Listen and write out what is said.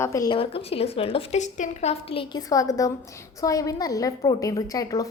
അപ്പോൾ എല്ലാവർക്കും Shilu's world of taste and ക്രാഫ്റ്റിലേക്ക് സ്വാഗതം. സോയാബീൻ നല്ല പ്രോട്ടീൻ റിച്ച് ആയിട്ടുള്ള